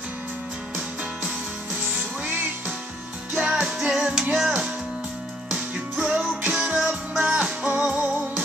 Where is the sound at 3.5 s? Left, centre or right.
Centre.